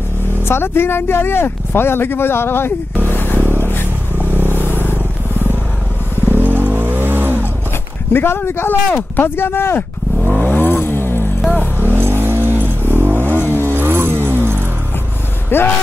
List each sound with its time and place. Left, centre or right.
0.5 s speech: left
3.1 s a sound: left
4.2 s vehicle: right
6.2 s vehicle: right
8.1 s speech: left
8.8 s speech: centre
9.2 s speech: left
10.4 s vehicle: left
11.8 s vehicle: right
13.4 s vehicle: left
13.7 s vehicle: right
15.5 s speech: left